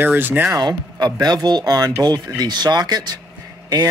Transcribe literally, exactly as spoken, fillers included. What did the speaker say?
There is now a bevel on both the socket